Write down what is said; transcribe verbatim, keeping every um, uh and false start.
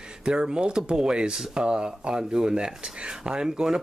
There are multiple ways uh, on doing that. I'm going to